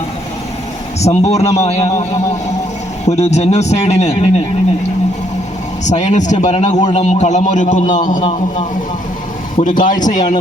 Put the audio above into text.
സമ്പൂർണമായ ഒരു ജനോസൈഡിന് സയണിസ്റ്റ് ഭരണകൂടം കളമൊരുക്കുന്ന ഒരു കാഴ്ചയാണ്.